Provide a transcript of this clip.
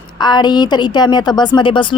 आणि तर इथे आम्ही आता बसमध्ये बसलो.